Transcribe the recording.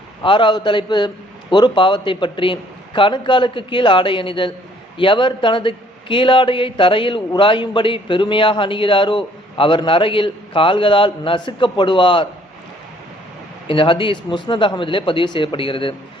ஆறாவது தலைப்பு, ஒரு பாவத்தை பற்றி. கணுக்காலுக்கு கீழ் ஆடை அணிதல். எவர் தனது கீழாடையை தரையில் உராயும்படி பெருமையாக அணிகிறாரோ அவர் நரகில் கால்களால் நசுக்கப்படுவார். இந்த ஹதீஸ் முஸ்னத் அகமதிலே பதிவு செய்யப்படுகிறது.